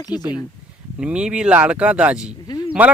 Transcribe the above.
बहीण आणि मी बी लाडका दाजी. मला.